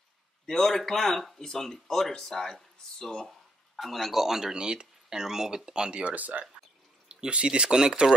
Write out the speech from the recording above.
The other clamp is on the other side, so I'm going to go underneath and remove it on the other side. You see this connector?